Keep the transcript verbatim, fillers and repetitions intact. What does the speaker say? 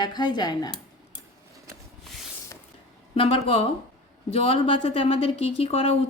দেখাই যায় না। নাম্বার গ, জল বাঁচাতে আমাদের কি কি করা উচিত?